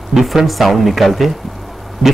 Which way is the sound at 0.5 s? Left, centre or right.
Centre.